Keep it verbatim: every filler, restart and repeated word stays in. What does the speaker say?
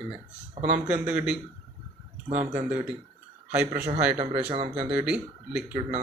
അപ്പോൾ നമുക്ക് എന്ത് കിട്ടി? അപ്പോൾ നമുക്ക് എന്ത് കിട്ടി? High pressure, high temperature, നമുക്ക് എന്ത് കിട്ടി? ലിക്വിഡിനെ.